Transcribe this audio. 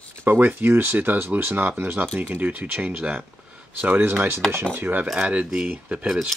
But with use, it does loosen up, and there's nothing you can do to change that. So it is a nice addition to have added the pivot.